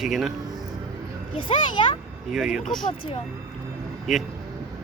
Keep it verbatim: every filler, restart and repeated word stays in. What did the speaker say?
Gene. Yesene ya. Yiyor yiyor dur. Kapatıyor. Ye.